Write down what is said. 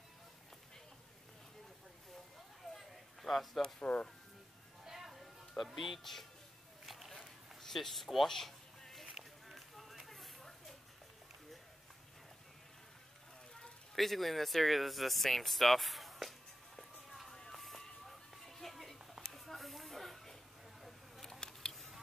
A lot of stuff for the beach. Squash. Basically in this area, this is the same stuff.